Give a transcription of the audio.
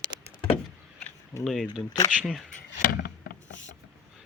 Вони ідентичні.